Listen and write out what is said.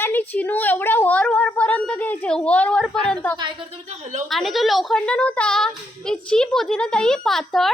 आणि चिनू एवढ्या वर वर पर्यंत घ्यायचे, वर वर पर्यंत. काय करतो मी, हलव. आणि तो लोखंड नव्हता, ती चीप होती ना ताई, पातळ.